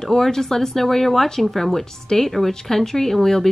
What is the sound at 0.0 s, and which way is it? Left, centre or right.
Speech, centre.